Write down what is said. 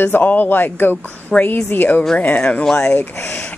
All like go crazy over him, like.